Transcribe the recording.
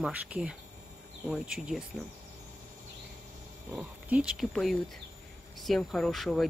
Ромашки. Ой, чудесно. Ох, птички поют. Всем хорошего.